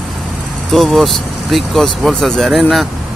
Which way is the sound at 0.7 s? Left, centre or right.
Centre.